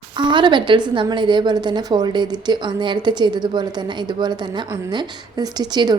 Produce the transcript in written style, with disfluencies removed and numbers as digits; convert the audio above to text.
6 petals നമ്മൾ ഇതേപോലെ തന്നെ ഫോൾഡ് ചെയ്തിട്ട് നേരത്തെ ചെയ്തതുപോലെ തന്നെ ഇതുപോലെ തന്നെ ഒന്ന് സ്റ്റിച്ച് ചെയ്ത്.